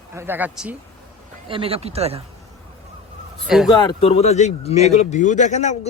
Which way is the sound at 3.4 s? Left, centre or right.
Centre.